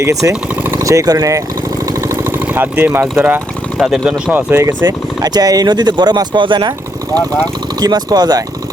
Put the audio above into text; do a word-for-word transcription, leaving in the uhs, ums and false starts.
গেছে, সেই কারণে হাত দিয়ে মাছ ধরা তাদের জন্য সহজ হয়ে গেছে। আচ্ছা, এই নদীতে বড় মাছ পাওয়া যায় না? কি মাছ পাওয়া যায়?